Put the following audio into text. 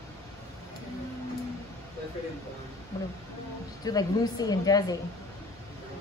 Just do like Lucy and Desi.